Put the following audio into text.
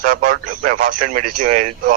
আসার পর first aid medicine.